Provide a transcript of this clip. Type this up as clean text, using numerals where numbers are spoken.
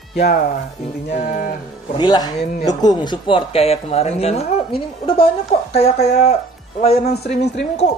Ya, intinya Belilah, dukung, support kayak kemarin kan. Minimal udah banyak kok kayak layanan streaming kok.